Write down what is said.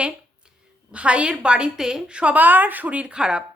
ভাইয়ের বাড়িতে সবার শরীর খারাপ।